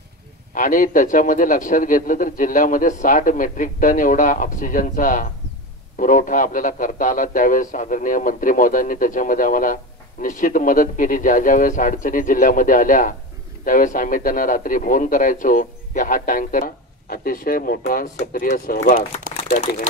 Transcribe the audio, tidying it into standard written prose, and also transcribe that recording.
आणि त्याच्यामध्ये लक्षात घेतलं तर जिल्ह्यामध्ये 60 मेट्रिक टन एवढा ऑक्सिजनचा पुरवठा आपल्याला करता आला. त्यावेळेस आदरणीय मंत्री महोदयांनी त्याच्यामध्ये आम्हाला निश्चित मदत केली. ज्या ज्या वेळेस अडचणी जिल्ह्यामध्ये आल्या त्यावेळेस आम्ही त्यांना रात्री फोन करायचो की हा टँकर अतिशय मोठा सक्रिय सहभाग त्या ठिकाणी.